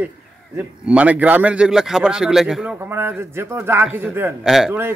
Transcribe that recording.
মানে গ্রামের যেগুলো খাবার সেগুলো মানে যত যা কিছু দেন।